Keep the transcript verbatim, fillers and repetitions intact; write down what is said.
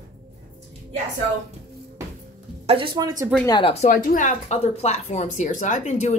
Yeah, so I just wanted to bring that up. So I do have other platforms here. So I've been doing